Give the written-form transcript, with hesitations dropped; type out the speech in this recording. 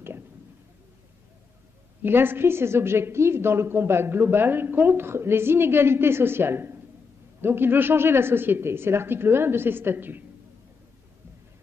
Il inscrit ses objectifs dans le combat global contre les inégalités sociales. Donc il veut changer la société, c'est l'article 1 de ses statuts.